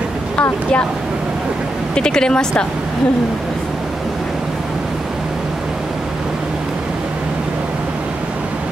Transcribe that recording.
あ、いや、出てくれました。